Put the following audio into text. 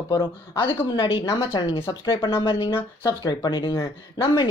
போகிறோம். அதுக்கு முன்னாடி நம்ம சேனல் நீங்கள் சப்ஸ்கிரைப் பண்ணாமல் இருந்தீங்கன்னா சப்ஸ்கிரைப் பண்ணிடுங்க. நம்ம.